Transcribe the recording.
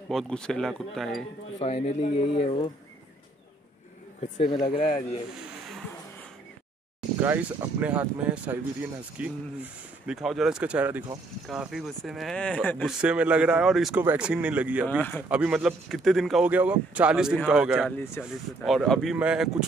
बहुत गुस्सेला कुत्ता है। फाइनली यही है वो, गुस्से में लग रहा है आज ये। गाइस अपने हाथ में है साइबेरियन हस्की। दिखाओ जरा इसका चेहरा दिखाओ। काफी गुस्से में है। गुस्से में लग रहा है और इसको वैक्सीन नहीं लगी अभी। अभी मतलब कितने दिन का हो गया होगा? 40 दिन का हो गया। 40। और अभी मैं कुछ